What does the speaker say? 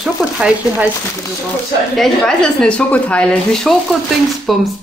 Schokoteilchen heißen die sogar. Schokoteile. Ja, ich weiß es nicht. Schokoteile. Die Schokodingsbums.